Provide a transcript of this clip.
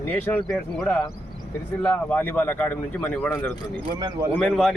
National players కూడా Sircilla volleyball academy నుంచి మనం ఇవ్వడం జరుగుతుంది. ఉమెన్.